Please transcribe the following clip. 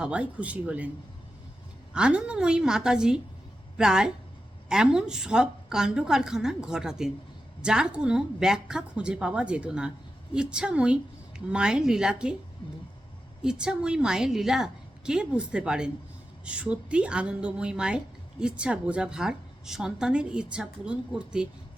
সবাই খুশি হলেন। আনন্দময়ী মাতাজি প্রায় এমন সব কাণ্ড কারখানা ঘটাতেন যার কোনো ব্যাখ্যা খুঁজে পাওয়া যেত না। ইচ্ছাময়ী মায়ের লীলা কে বুঝতে পারেন? সত্যি আনন্দময়ী মায়ের ইচ্ছা বোঝা ভার। সন্তানের ইচ্ছা পূরণ করতে।